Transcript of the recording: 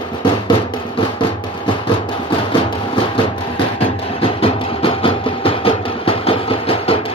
(no speech)